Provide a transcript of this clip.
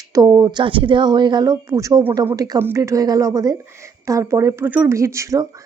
তো চাচি দেওয়া হয়ে গেল, পুজো মোটামুটি কমপ্লিট হয়ে গেল আমাদের। তারপরে প্রচুর ভিড় ছিল।